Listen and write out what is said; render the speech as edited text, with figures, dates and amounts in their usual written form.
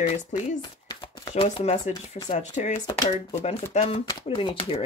Please show us the message for Sagittarius. What card will benefit them? What do they need to hear?